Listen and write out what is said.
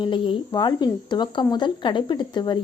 நிலையை வாழ்வின் துவக்கம் முதல் கடைபிடித்து.